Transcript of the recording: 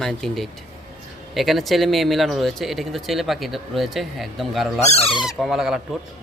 938। এখানে ছেলে মেয়ে মেলানো রয়েছে। এটা কিন্তু ছেলে পাখি রয়েছে, একদম গাঢ় লাল, আর এটা কিন্তু কমলা কালার ঠোঁট।